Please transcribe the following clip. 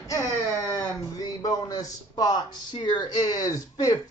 And the bonus box here is